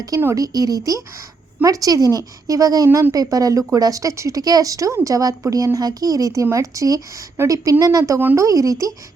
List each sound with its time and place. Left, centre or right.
0.3 s speech: right
3.8 s speech: right